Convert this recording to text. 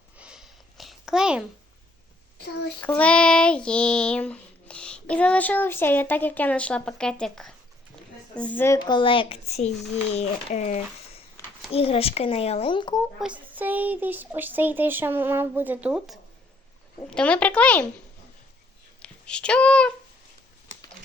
Клеїм. Клеїм. І залишилося я, так як я знайшла пакетик з колекції іграшки на ялинку. Ось цей десь, ось цей той, що мав бути тут. То ми приклеїмо. Що?